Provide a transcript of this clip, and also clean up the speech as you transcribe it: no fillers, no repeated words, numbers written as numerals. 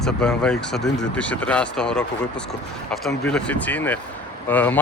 Це BMW X1 2013 року випуску. Автомобіль офіційний.